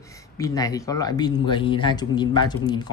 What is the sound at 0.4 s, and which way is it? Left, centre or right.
Speech, centre.